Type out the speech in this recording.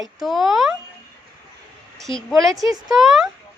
তো, ঠিক বলেছিস তো।